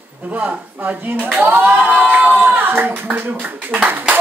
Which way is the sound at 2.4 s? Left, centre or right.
Right.